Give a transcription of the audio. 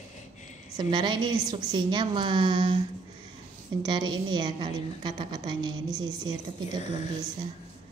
Sebenarnya ini instruksinya mencari ini ya, kali kata-katanya ini sisir, tapi dia belum bisa.